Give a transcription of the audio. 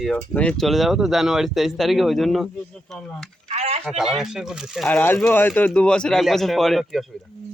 এই চলে যাবো তো জানুয়ারি 23 তারিখে, ওই জন্য। আর আসবো হয়তো 2 বছর 1 বছর পরে। কি অসুবিধা?